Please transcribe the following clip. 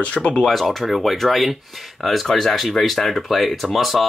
Triple Blue Eyes Alternative White Dragon. This card is actually very standard to play. It's a must-off.